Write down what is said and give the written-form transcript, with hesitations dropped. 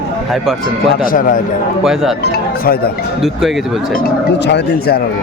High percent. কয় দাঁত? আচ্ছা, এটা। কয় দাঁত? 6 দাঁত। দুধ কয় কেজি বলছে? দুধ 3.5-4 হবে।